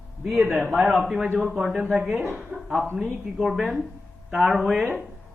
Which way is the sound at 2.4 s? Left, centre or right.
Centre.